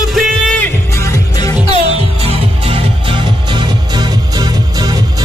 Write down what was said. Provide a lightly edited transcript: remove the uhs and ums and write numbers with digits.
Tutti! Oh.